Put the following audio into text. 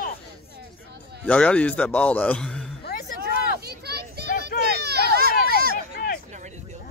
Y'all gotta use that ball though. Marissa, drop!